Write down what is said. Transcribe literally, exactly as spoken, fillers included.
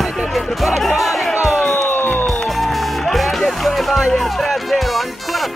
Mette al centro per Attolico! Grande azione Bayer, tre a zero, ancora.